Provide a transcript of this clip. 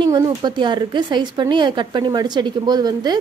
வந்து 36 இருக்குது. சைஸ் பண்ணி அதை கட் பண்ணி மடிச்சு அடிக்கும்போது வந்து